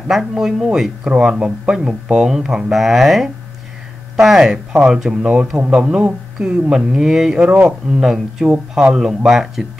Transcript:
ដាច់មួយមួយគ្រាន់បំពេញបំពង់ផងដែរ តែផលចំណូលធំដុំនោះគឺមិនងាយរកនិងជួបផលលំបាកជា។